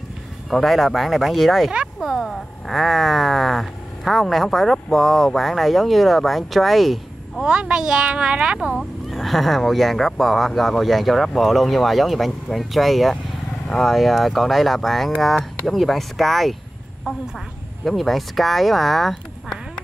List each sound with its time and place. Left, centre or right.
0.5 s speech: centre
7.4 s speech: centre
9.1 s speech: centre
17.8 s speech: centre